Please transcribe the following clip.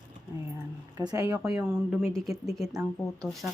Ayan. Kasi ayoko yung dumidikit-dikit ang kuto sa